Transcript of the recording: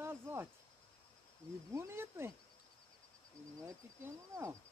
Brazote. E bonito, hein? E não é pequeno não.